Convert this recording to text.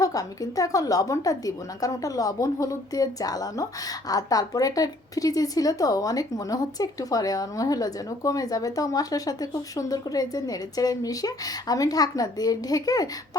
হোক, আমি কিন্তু এখন লবণটা দিব না, কারণ ওটা লবণ হলুদ দিয়ে জ্বালানো। আর তারপরে এটা ফ্রিজে ছিল তো অনেক মনে হচ্ছে একটু পরে আমার মনে হলো যেন কমে যাবে। তো মশলার সাথে খুব সুন্দর করে এই যে নেড়ে চেড়ে মিশিয়ে আমি ঢাকনা দিয়ে ঢেকে।